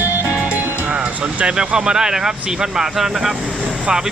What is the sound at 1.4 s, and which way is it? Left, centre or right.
Speech, right.